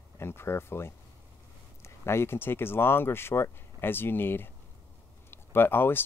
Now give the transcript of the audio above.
and prayerfully. Now you can take as long or short as you need, but always